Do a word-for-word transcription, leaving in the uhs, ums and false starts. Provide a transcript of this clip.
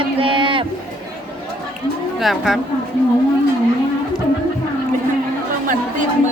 แซ่บ แซ่บครับ เหมือนติดมือ